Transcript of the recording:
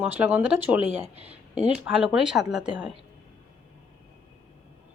মশলা গন্ধটা চলে যায়। এই জিনিস ভালো করেই সাতলাতে হয়।